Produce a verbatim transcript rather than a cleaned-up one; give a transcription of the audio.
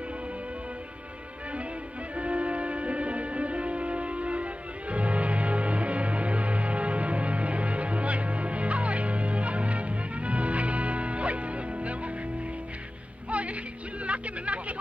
Oi, makemake.